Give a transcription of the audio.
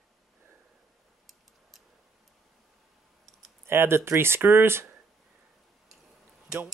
Add the 3 screws.